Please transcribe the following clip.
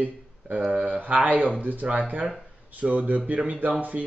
eye of the tracker. So the pyramid down.